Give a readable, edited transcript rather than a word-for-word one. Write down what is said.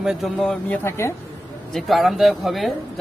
জন্য নিয়ে থাকে, যে একটু আরামদায়ক হবে।